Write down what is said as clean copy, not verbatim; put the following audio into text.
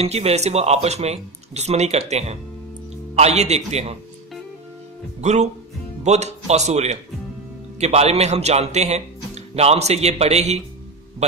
जिनकी वजह से वो आपस में दुश्मनी करते हैं। आइए देखते हैं। गुरु, बुध और सूर्य के बारे में हम जानते हैं, नाम से ये बड़े ही।